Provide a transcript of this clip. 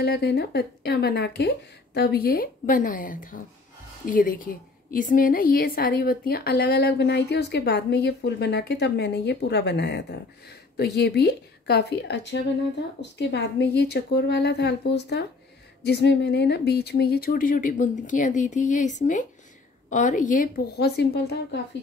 अलग है ना पत्तियां बना के तब ये बनाया था। ये देखिए इसमें ना ये सारी पत्तियां अलग अलग बनाई थी, उसके बाद में ये फूल बना के तब मैंने ये पूरा बनाया था। तो ये भी काफ़ी अच्छा बना था। उसके बाद में ये चकोर वाला थालपोस था जिसमें मैंने ना बीच में ये छोटी छोटी बुंदकियाँ दी थी ये इसमें, और ये बहुत सिंपल था और काफ़ी।